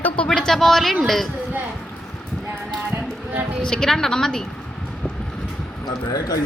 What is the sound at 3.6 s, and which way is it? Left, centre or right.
Speech, centre.